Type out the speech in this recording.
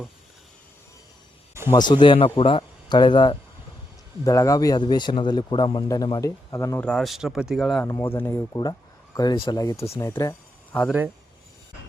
ಮಸೂದೆಯನ್ನು ಕೂಡ ಕಳೆದ ಬೆಳಗಾವಿ ಅಧಿವೇಶನದಲ್ಲಿ ಕೂಡ ಮಂಡನೆ ಮಾಡಿ ಅದನ್ನು ರಾಷ್ಟ್ರಪತಿಗಳ ಅನುಮೋದನೆಗೂ ಕೂಡ ಕಳುಹಿಸಲಾಗಿತ್ತು ಸ್ನೇಹಿತರೆ. ಆದರೆ.